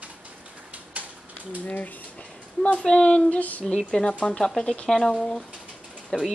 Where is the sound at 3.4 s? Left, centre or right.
Left.